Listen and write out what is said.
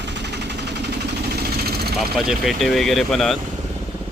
बाप्पाचे फेटे वगैरे पण आहेत.